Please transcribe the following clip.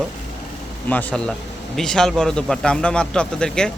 মাশাআল্লাহ, বিশাল বড় দোপাট্টা। আমরা মাত্র আপনাদেরকে